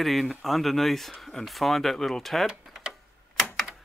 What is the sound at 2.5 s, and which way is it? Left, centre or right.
Tick-tock, centre.